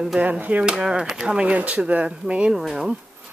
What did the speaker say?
And then here we are coming into the main room.